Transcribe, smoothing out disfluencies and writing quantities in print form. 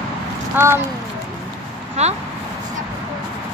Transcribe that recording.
Huh?